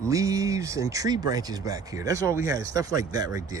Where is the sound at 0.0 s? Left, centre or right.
Centre.